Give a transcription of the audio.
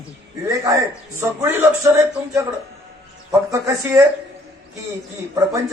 विवेक आहे, सगळी लक्षणं आहेत तुमच्याकडं. फक्त कशी आहे की ती प्रपंच.